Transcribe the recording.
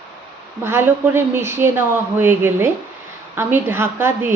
ভালো করে মিশিয়ে নেওয়া হয়ে গেলে আমি ঢাকা দিয়ে।